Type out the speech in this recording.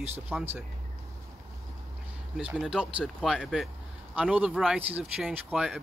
Used to plant it, and it's been adopted quite a bit. I know the varieties have changed quite a